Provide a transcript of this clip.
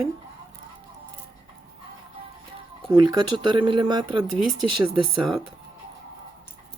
Кулька 4 мм 260.